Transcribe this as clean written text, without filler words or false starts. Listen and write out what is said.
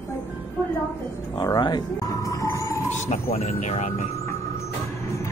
All right. You snuck one in there on me.